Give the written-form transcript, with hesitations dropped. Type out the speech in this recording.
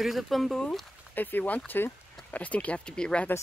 Through the bamboo if you want to, but I think you have to be rather